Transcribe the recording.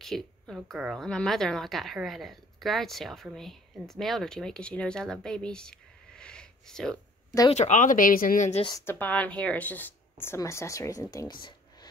Cute little girl. And my mother-in-law got her at a garage sale for me and mailed her to me because she knows I love babies. So those are all the babies, and then just the bottom here is just some accessories and things.